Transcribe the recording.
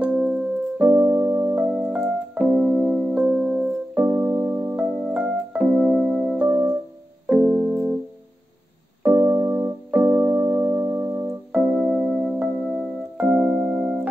(no speech)